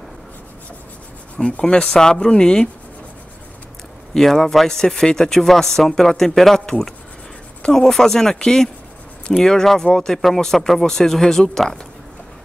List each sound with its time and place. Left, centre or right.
1.4 s speech: centre
4.1 s speech: centre